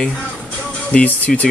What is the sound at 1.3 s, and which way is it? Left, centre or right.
Speech, centre.